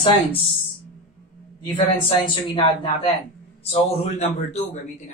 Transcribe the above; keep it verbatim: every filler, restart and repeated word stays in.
Signs. Different signs yung ina-add natin. So, rule number two, gamitin.